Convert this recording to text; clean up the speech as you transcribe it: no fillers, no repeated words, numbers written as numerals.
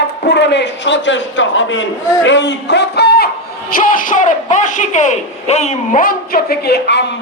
পূরণে সচেষ্ট হবেন। এই কথা যশোরবাসীকে এই মঞ্চ থেকে আমরা।